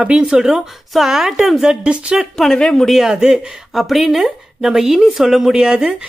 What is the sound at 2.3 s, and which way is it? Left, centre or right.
Speech, centre.